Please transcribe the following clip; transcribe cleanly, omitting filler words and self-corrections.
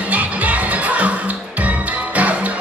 That nasty.